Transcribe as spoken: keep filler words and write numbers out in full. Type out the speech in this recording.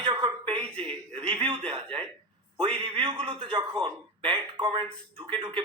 যখন পেজে রিভিউ দেওয়া যায়, ওই রিভিউগুলোতে যখন ব্যাড কমেন্টস ঢুকে ঢুকে।